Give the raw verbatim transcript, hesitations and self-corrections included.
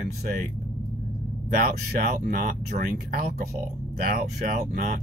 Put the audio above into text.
And say, thou shalt not drink alcohol. Thou shalt not